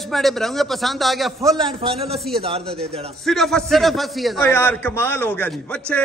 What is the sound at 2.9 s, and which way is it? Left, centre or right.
Speech, right.